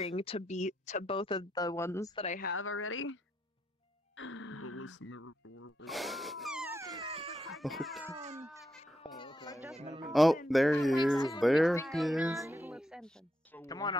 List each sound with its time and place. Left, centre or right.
0.0 s speech: centre
2.5 s speech: left
4.2 s speech: left
5.9 s wail: centre
7.5 s speech: centre
8.2 s speech: centre
9.0 s baby cry: centre
9.8 s speech: centre
10.0 s speech: centre
11.1 s speech: centre
11.4 s speech: centre